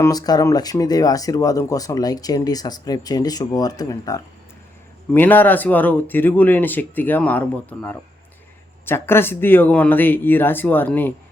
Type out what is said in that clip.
నమస్కారం. లక్ష్మీదేవి ఆశీర్వాదం కోసం లైక్ చేయండి, సబ్స్క్రైబ్ చేయండి. శుభవార్త వింటారు. మీనారాశి వారు తిరుగులేని శక్తిగా మారబోతున్నారు. చక్రసిద్ధి యోగం అన్నది ఈ రాశి వారిని